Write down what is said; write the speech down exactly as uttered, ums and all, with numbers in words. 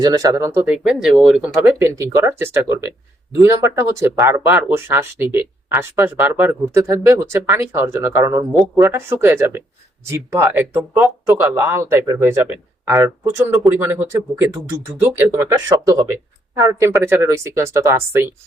জন্য সাধারণত দেখবেন যে ও এরকম ভাবে পেন্টিং করার চেষ্টা করবে। দুই নাম্বারটা হচ্ছে বারবার ও শ্বাস নিবে, আশপাশ বারবার ঘুরতে থাকবে হচ্ছে পানি খাওয়ার জন্য, কারণ ওর মুখ পুরাটা শুকিয়ে যাবে, জিহ্বা একদম টকটকা লাল টাইপের হয়ে যাবে, আর প্রচন্ড পরিমাণে হচ্ছে বুকে ধুক ধুক ধুক ধুক এরকম একটা শব্দ হবে। আর টেম্পারেচারের ওই সিকোয়েন্সটা তো আসছেই।